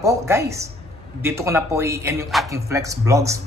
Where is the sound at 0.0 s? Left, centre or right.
Centre.